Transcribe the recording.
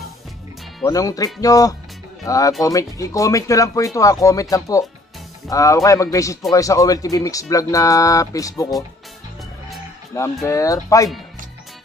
Kung anong trip nyo, i-comment nyo lang po ito ha, comment lang po. Okay, mag-message po kayo sa OLTV Mix Vlog na Facebook ko. Number 5.